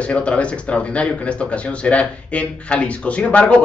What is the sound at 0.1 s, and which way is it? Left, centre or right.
Speech, left.